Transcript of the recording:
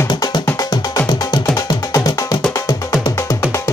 (no speech)